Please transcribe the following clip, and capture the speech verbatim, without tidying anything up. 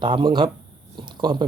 ตามมึงครับ ก่อนไป